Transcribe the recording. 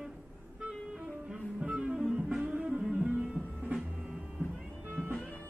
(no speech)